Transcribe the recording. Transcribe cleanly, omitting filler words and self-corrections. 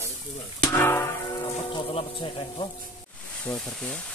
Bir tozalab bir chayqang, xo'p. Shular.